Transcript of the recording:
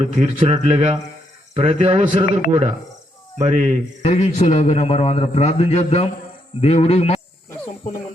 తీర్చినట్లుగా ప్రతి అవసరత కూడా మరి జరిగించేలాగా మనం అందరం ప్రార్థన చేద్దాం. దేవుడి. సంపూర్ణంగా.